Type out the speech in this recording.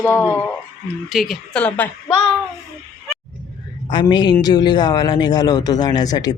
ठीक आहे, चला बाय. बाय. आम्ही इंजिवली गावाला निघालो होतो जाण्यासाठी.